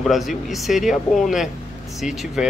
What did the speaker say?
Brasil e seria bom, né? Se tiver.